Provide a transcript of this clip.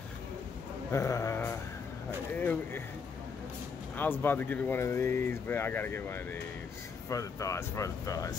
I was about to give you one of these, but I gotta get one of these. Further thoughts, further thoughts.